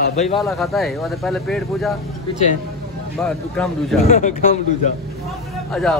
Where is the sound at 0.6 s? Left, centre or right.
Centre.